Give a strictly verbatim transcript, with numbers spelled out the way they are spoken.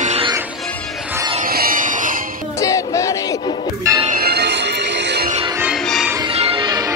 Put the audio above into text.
Shit, buddy!